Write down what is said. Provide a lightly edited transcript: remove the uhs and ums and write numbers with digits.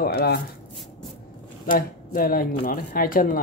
Gọi là đây, đây là hình của nó đây, hai chân là.